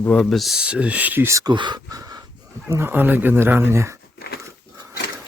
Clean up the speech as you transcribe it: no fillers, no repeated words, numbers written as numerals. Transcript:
Była bez ścisków. No ale generalnie.